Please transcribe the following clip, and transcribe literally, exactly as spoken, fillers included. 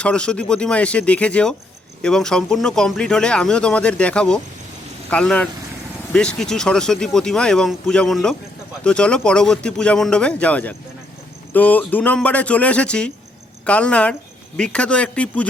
সরস্বতী প্রতিমা এসে দেখে যেও এবং সম্পূর্ণ কমপ্লিট হলে আমিও তোমাদের দেখাবো কালনার বেশ কিছু সরস্বতী প্রতিমা এবং পূজা মণ্ডপ। তো চলো পরবর্তী পূজা মণ্ডপে যাওয়া যাক। তো দু নম্বরে চলে এসেছি কালনার বিখ্যাত একটি পুজো।